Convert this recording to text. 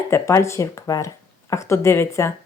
Пальчик вверх. А хто дивиться